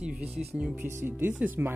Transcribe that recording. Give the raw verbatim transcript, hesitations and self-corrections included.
Versus new P C. This is my